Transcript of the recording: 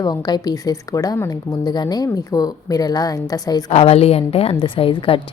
వంకాయ పీసెస్ కూడా మనకి ముందుగానే మీరు ఎలా ఎంత సైజ్ కావాలి అంటే అంత సైజు కట్.